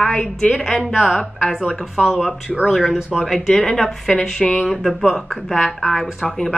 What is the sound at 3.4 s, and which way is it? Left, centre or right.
Speech, centre.